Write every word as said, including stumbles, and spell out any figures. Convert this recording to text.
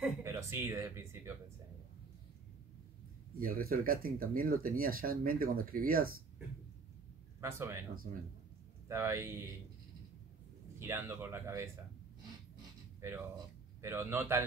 Pero sí, desde el principio pensé en ella. ¿Y el resto del casting también lo tenías ya en mente cuando escribías? Más o menos. Más o menos. Estaba ahí girando por la cabeza. Pero, pero no tan.